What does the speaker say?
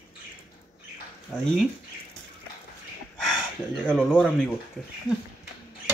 Ahí. Ya llega el olor, amigos.